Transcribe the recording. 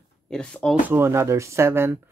It is also another 7.